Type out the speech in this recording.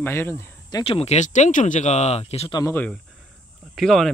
많이 열었네. 땡초는 계속, 땡초는 제가 계속 따먹어요. 비가 와네.